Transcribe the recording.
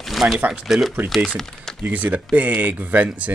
manufactured. They look pretty decent. You can see the big vents